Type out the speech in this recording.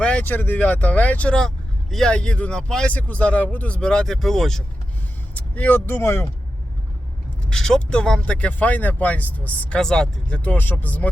Вечір, 9 вечора. Я їду на пасіку, зараз буду збирати пилочок. І от думаю, що б то вам таке файне, панство, сказати, для того, щоб